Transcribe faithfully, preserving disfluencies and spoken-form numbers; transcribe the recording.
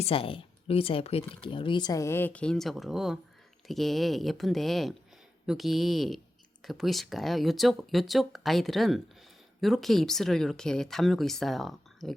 루이자에, 루이자에 보여드릴게요. 루이자에 개인적으로 되게 예쁜데 여기 그 보이실까요? 요쪽 요쪽 아이들은 요렇게 입술을 요렇게 다물고 있어요.